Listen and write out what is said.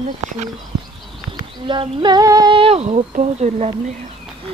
Nature. La mer, au bord de la mer.